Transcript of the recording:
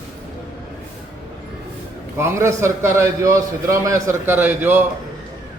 ಕಾಂಗ್ರೆಸ್ ಸರ್ಕಾರ ಇದೆಯೋ, ಸಿದ್ದರಾಮಯ್ಯ ಸರ್ಕಾರ ಇದೆಯೋ.